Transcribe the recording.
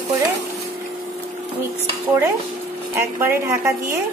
করে মিক্স করে একবারে ঢাকা দিয়ে।